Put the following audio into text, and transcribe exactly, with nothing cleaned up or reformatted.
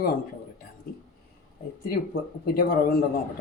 Cornflour ഇട്ടാൽ മതി. ഇത്തിരി ഉപ്പ്, ഉപ്പിന്റെ കുറവുണ്ടോ നോക്കട്ടെ.